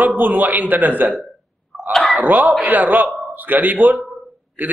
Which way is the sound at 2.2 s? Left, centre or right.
Right.